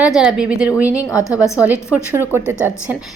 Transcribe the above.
যারা বেবিদের উইনিং অথবা সলিড ফুড শুরু করতে চাচ্ছেন,